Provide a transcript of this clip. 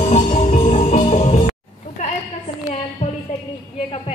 UKM Kesenian Politeknik YKPN.